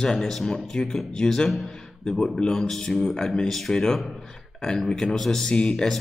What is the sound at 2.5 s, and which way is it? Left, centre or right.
A man's voice, centre.